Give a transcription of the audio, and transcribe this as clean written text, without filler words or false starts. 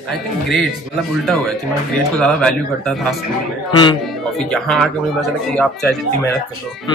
I think grades, मतलब उल्टा हुआ है कि मैं ग्रेड्स को ज़्यादा वैल्यू करता था स्कूल में और फिर यहाँ आके मुझे पता चला कि आप चाहे जितनी मेहनत कर लो।